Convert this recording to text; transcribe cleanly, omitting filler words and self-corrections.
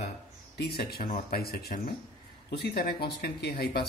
T section और पाई section में। उसी तरह कांस्टेंट के हाई पास।